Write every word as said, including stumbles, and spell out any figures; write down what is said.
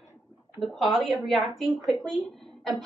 The quality of reacting quickly and